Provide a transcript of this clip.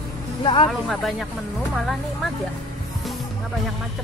Kalau nggak banyak menu malah nikmat ya. Nggak banyak macam.